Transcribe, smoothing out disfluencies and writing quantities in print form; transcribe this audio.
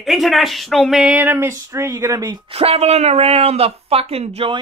International man of mystery, you're going to be traveling around the fucking joint.